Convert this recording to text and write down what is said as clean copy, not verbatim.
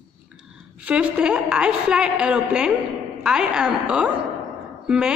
Fifth है I fly aeroplane, I am a, मैं।